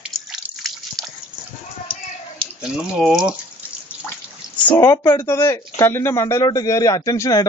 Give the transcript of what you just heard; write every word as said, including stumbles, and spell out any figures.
എന്നമോ soap എടുത്തത് കല്ലിന്റെ മണ്ടയിലോട്ട് കയറി അറ്റൻഷൻ ആയിട്ട്.